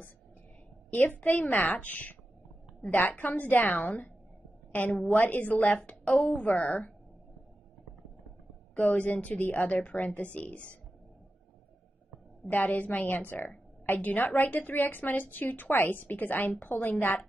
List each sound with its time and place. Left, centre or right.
0.8 s a woman's voice: left
8.7 s a woman's voice: left
12.4 s a woman's voice: left